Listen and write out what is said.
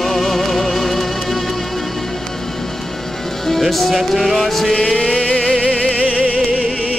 Összetör az.